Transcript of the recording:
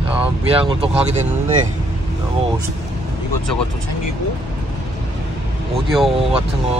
밀양을 또 가게 됐는데 뭐 이것저것 좀 챙기고 오디오 같은 거.